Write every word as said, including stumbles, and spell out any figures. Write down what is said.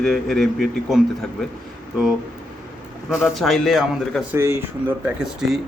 এর এম্পিয়ারটি কমতে থাকবে। তো আপনারা চাইলে আমাদের কাছে এই সুন্দর প্যাকেজটি।